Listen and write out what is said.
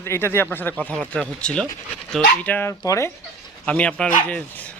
এটা দিয়ে আপনার সাথে কথাবার্তা হচ্ছিল। তো এটার পরে আমি আপনার ওই যে